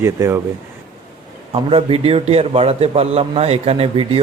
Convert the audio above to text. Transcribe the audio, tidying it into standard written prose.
যেতে হবে। আমরা ভিডিওটি আর বাড়াতে পারলাম না, এখানে ভিডিও।